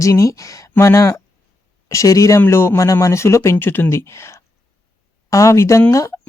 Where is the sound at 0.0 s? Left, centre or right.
Left.